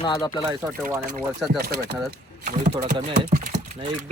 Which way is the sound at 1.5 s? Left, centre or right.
Right.